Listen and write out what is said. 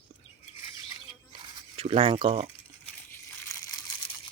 ชุดล่างก็